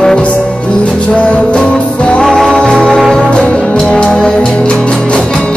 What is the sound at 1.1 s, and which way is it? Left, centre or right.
Music, left.